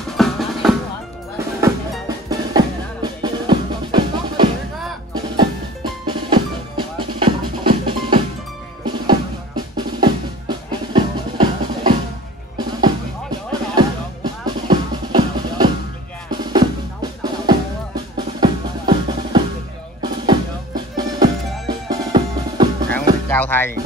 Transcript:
Chào thầy.